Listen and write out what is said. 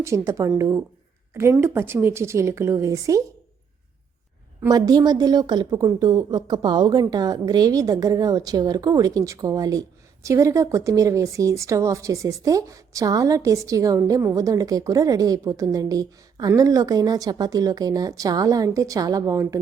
చింతపండు, 2 పచ్చిమిర్చి చీలికలు వేసి మధ్య మధ్యలో కలుపుకుంటూ ఒక్క పావుగంట గ్రేవీ దగ్గరగా వచ్చే వరకు ఉడికించుకోవాలి. చివరిగా కొత్తిమీర వేసి స్టవ్ ఆఫ్ చేసేస్తే చాలా టేస్టీగా ఉండే మువ్వదొండకాయ కూర రెడీ అయిపోతుందండి. అన్నంలోకైనా చపాతీలోకైనా చాలా అంటే చాలా బాగుంటుంది.